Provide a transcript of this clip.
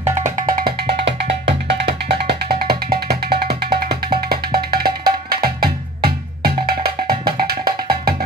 (no speech)